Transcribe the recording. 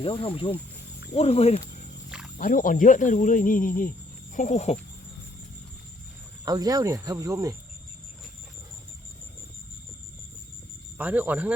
แล้วท่านผู้ชมโอ้ทำไม ปลาเนื้ออ่อนเยอะน่าดูเลยนี่นี่นี่โอ้โห เอาอีกแล้วเนี่ยท่านผู้ชมเนี่ย ปลาเนื้ออ่อนทั้งนั้น